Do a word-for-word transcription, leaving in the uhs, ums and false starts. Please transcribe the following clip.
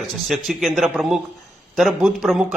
शैक्षिक केंद्र प्रमुख तर बूथ प्रमुख.